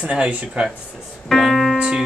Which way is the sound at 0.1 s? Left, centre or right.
Right.